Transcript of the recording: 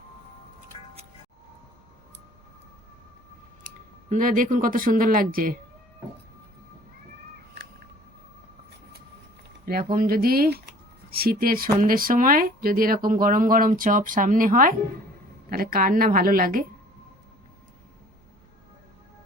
বন্ধুরা দেখুন কত সুন্দর লাগছে। এরকম যদি শীতের সন্ধ্যের সময় যদি এরকম গরম গরম চপ সামনে হয় তাহলে কার না ভালো লাগে।